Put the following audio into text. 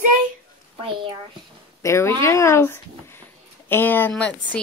There we go. And let's see.